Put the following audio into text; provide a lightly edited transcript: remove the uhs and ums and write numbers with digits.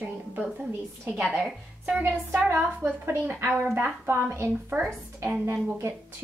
Both of these together. So we're going to start off with putting our bath bomb in first, and then we'll get to